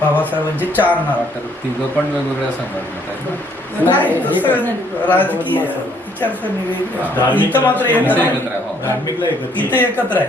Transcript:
बाबासाहेबांचे चार नाव. तर तिघं पण वेगवेगळ्या संघटना आहेत ना? नाही, तसं राजकीय विचारसरणी वेगळी. इथं मात्र एकत्र आहे. इथे एकत्र आहे, हो. धार्मिकला एकत्र. इथे एकत्र आहे.